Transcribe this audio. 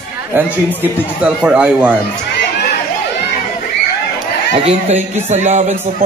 And Dreamscape Digital for iWant. Again, thank you sa love and support.